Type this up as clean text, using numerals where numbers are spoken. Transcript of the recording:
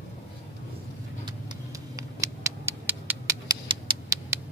(no speech)